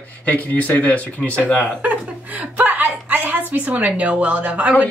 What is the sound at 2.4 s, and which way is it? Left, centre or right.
A woman's voice, right.